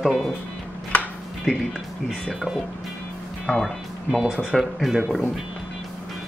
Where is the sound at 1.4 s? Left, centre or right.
Centre.